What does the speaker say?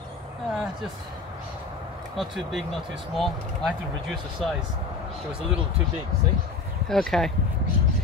Just not too big, not too small. I had to reduce the size. It was a little too big, see? Okay.